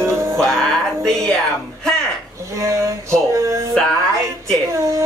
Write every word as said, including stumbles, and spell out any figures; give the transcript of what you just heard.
ขวาเตรียมห้า หกซ้ายเจ็ด